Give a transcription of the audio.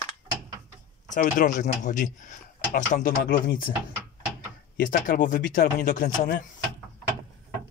Cały drążek nam chodzi, aż tam do maglownicy. Jest tak albo wybity, albo niedokręcony.